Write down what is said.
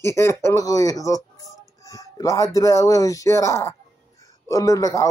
أقول لكم إيه بالظبط؟ لو حد لقى ابويا في الشارع قول له انك.